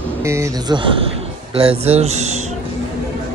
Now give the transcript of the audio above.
དེ་ཚོ་བྷ་ལེ་ཛར།